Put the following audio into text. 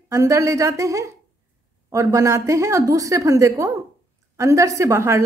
अंदर ले जाते हैं और बनाते हैं और दूसरे फंदे को अंदर से बाहर।